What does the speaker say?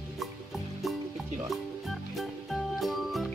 Kecil lah.